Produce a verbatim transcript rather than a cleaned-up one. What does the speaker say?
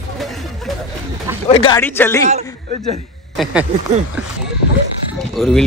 ओए गाड़ी चली। उर्विल।